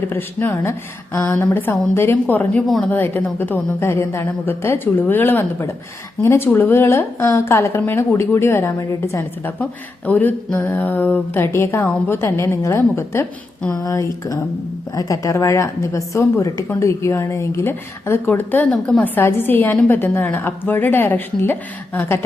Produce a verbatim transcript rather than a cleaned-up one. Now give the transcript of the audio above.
പ്രശ്നമാണ്. നമ്മുടെ സൗന്ദര്യം കുറഞ്ഞു പോണതായിട്ട് നമുക്ക് തോന്നും. കാര്യം എന്താണ്? മുഖത്ത് ചുളിവുകൾ വന്നുപെടും. അങ്ങനെ ചുളിവുകൾ കാലക്രമേണ കൂടി കൂടി വരാൻ വേണ്ടിയിട്ട് ചാൻസ് ഉണ്ട്. അപ്പം ഒരു തേർട്ടിയൊക്കെ ആകുമ്പോൾ തന്നെ നിങ്ങൾ മുഖത്ത് ഈ കറ്റാർവാഴ ദിവസവും പുരട്ടിക്കൊണ്ടിരിക്കുകയാണെങ്കിൽ അത് കൊടുത്ത് നമുക്ക് മസാജ് ചെയ്യാനും പറ്റുന്നതാണ്. അപ്വേർഡ് ഡയറക്ഷനിൽ.